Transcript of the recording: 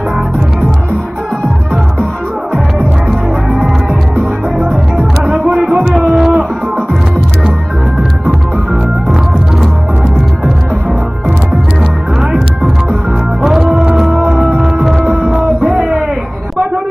さあ、残り5秒。はい。オーケー。バトル。